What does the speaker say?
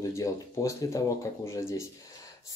Делать после того, как уже здесь.